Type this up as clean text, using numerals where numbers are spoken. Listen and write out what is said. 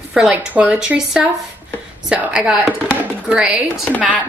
For like toiletry stuff. So I got gray to match.